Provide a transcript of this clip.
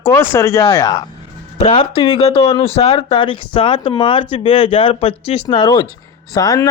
સર્જાયા. પ્રાપ્ત વિગતો અનુસાર તારીખ 7 માર્ચ 2025ના રોજ સાંજના.